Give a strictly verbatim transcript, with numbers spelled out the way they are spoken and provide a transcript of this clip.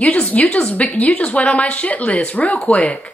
You just, you just, you just went on my shit list real quick.